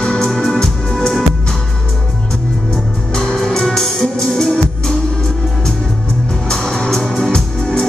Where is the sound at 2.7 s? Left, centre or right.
Centre.